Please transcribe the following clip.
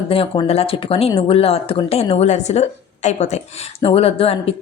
ముద్దని ఒక ఉండలా చుట్టుకొని నువ్వుల్లో అత్తుకుంటే నువ్వుల అరిసెలు అయిపోతాయి. నువ్వులు వద్దు.